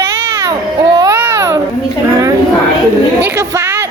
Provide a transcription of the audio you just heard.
แล้ว โอ้ นี่คือฟ้า